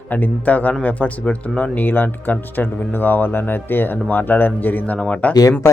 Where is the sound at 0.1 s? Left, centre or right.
Left.